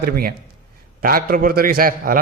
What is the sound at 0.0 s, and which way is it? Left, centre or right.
A man's voice, right.